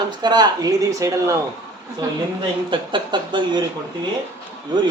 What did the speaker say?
ನಮಸ್ಕಾರ, ಇಲ್ಲಿದ್ದೀವಿ ಸೈಡಲ್ಲಿ ನಾವು. ಸೊ ಇಲ್ಲಿಂದ ಹಿಂಗೆ ತಕ್ ತಕ್ ತಕ್ ತಕ್ ಇವ್ರಿಗೆ ಕೊಡ್ತೀವಿ. ಇವ್ರು.